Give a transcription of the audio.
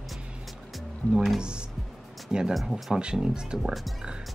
Noise, yeah, that whole function needs to work.